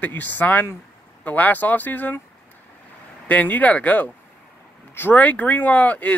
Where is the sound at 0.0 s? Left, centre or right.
Left.